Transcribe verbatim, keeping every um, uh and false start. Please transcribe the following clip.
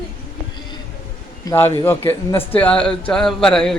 ദാവീദ്. Okay, next വരാം.